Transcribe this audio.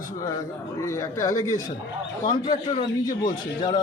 একটা অ্যালিগেশন, কন্ট্রাক্টররা নিজে বলছে, যারা।